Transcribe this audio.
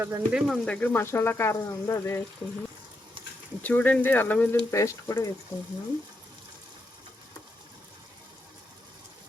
కదండి, మన దగ్గర మసాలా కారం ఉంది, అదే వేసుకుంటున్నాం. చూడండి, అల్లం వెల్లుల్లి పేస్ట్ కూడా వేసుకుంటున్నాం.